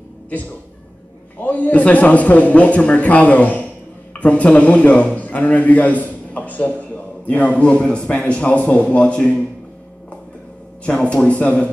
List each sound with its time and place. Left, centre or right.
1.4 s a man's voice: left
10.9 s a man's voice: centre